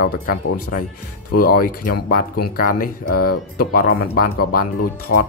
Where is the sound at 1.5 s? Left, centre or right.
Left.